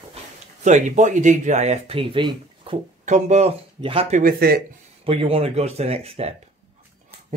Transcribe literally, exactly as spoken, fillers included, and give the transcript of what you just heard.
So you bought your D J I F P V combo, you're happy with it, but you want to go to the next step.